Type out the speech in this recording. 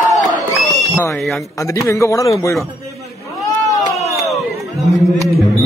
அந்த டீம் எங்க போனாலும் இவன் போயிடுவான்.